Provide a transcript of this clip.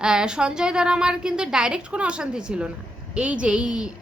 সঞ্জয় দার আমার কিন্তু ডাইরেক্ট কোনো অশান্তি ছিল না। এই যে এই।